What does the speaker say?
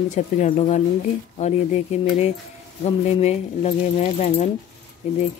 मैं छत पे झाड़ू लगा लूँगी। और ये देखिए मेरे गमले में लगे हुए हैं बैंगन, ये देखिए।